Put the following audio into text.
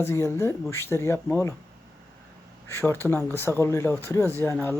Geldi. Bu işleri yapma oğlum. Şortunla kısa kolluyla oturuyoruz yani.